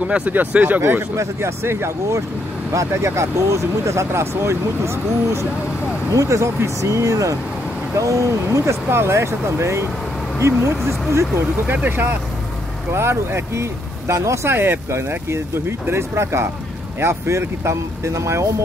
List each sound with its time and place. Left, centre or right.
0.0 s speech: centre
1.1 s speech: right
11.6 s speech: right